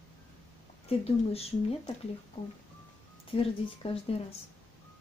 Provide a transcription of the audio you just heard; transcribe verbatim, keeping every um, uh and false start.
Ты думаешь, мне так легко твердить каждый раз.